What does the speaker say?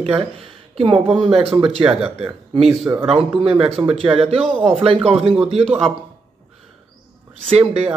क्या है कि मॉपअप में मैक्सिमम बच्चे आ जाते हैं, मीन्स राउंड 2 में मैक्सिमम बच्चे आ जाते हैं और ऑफलाइन काउंसलिंग होती है तो आप सेम डे।